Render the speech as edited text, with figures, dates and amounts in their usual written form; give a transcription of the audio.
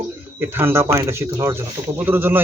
এই ঠান্ডা পানিটা শীতল হওয়ার জন্য। তো কবুতরের জন্য।